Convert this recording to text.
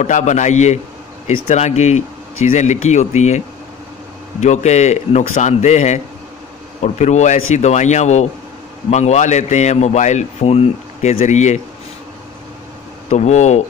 मोटा बनाइए, इस तरह की चीज़ें लिखी होती हैं जो कि नुकसानदेह हैं। और फिर वो ऐसी दवाइयाँ वो मंगवा लेते हैं मोबाइल फ़ोन के ज़रिए, तो वो।